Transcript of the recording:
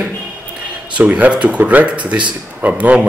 So we have to correct this abnormal.